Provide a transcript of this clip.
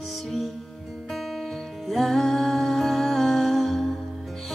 Suis là.